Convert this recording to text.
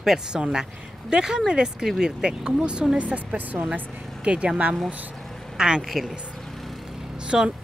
Persona. Déjame describirte cómo son estas personas que llamamos ángeles. Son